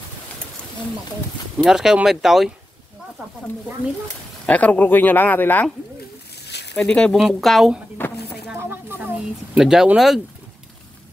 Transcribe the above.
Nyaros kayo med taoy. Ay, karugrugoy nyo lang, atoy lang. Pwede kayo bumugkaw. Nadya uneg.